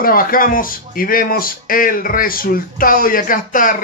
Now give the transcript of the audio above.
Ahora bajamos y vemos el resultado y acá está.